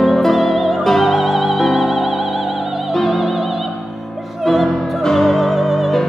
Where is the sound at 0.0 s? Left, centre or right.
Centre.